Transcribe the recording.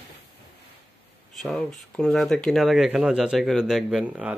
সব কোনো জায়গাতে কেনার আগে এখানেও যাচাই করে দেখবেন। আর